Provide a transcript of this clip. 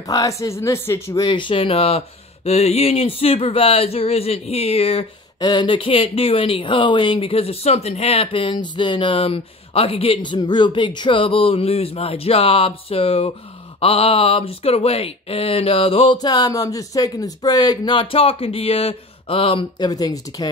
Prices in this situation, the union supervisor isn't here, and I can't do any hoeing because if something happens, then I could get in some real big trouble and lose my job, so I'm just gonna wait. And the whole time I'm just taking this break, not talking to you, everything's decaying.